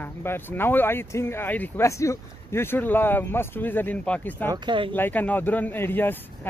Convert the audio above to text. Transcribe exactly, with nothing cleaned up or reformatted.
But now I think I request you, you should uh, must visit in Pakistan. Okay. Like a northern areas.